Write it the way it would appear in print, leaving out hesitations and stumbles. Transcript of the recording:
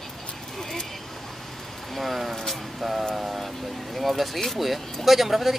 Mantap. 15.000 ya. Buka jam berapa tadi?